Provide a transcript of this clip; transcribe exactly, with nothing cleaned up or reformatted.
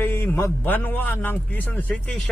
Magbanua ng Quezon City.